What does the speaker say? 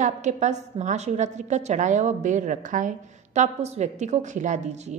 आपके पास महाशिवरात्रि का चढ़ाया हुआ बेर रखा है तो आप उस व्यक्ति को खिला दीजिए।